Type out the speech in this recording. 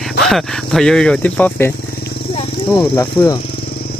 Phải vô rồi tiếp bóp vậy. Ô là phương.